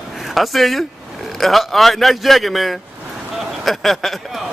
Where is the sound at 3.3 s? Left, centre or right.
Centre.